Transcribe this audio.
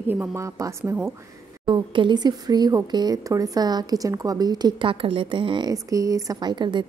ही मम्मा पास में हो। तो केली से फ्री होके थोड़ा सा किचन को अभी ठीक ठाक कर लेते हैं, इसकी सफाई कर देते।